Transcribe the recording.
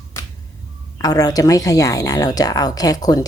เอาเราจะไม่ขยายนะ เราจะเอาแค่คน